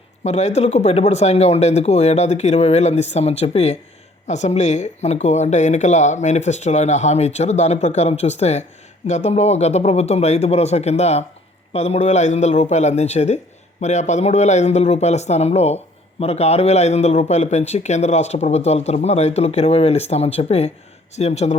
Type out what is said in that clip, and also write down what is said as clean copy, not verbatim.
మరి రైతులకు పెట్టుబడి సాయంగా ఉండేందుకు ఏడాదికి 20,000 అందిస్తామని చెప్పి అసెంబ్లీ మనకు అంటే ఎన్నికల మేనిఫెస్టోలో ఆయన హామీ ఇచ్చారు. దాని ప్రకారం చూస్తే గతంలో గత ప్రభుత్వం రైతు భరోసా కింద 13,500 రూపాయలు అందించేది. మరి ఆ 13,500 రూపాయల స్థానంలో మరొక 6,500 రూపాయలు పెంచి కేంద్ర రాష్ట్ర ప్రభుత్వాల తరపున రైతులకు 20,000 ఇస్తామని చెప్పి సీఎం చంద్రబాబు.